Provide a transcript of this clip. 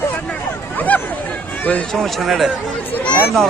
ওই সমস্যা নাই রে। হ্যাঁ।